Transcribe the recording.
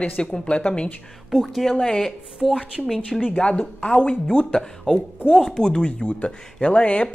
Completamente, porque ela é fortemente ligada ao Yuta, ao corpo do Yuta. Ela é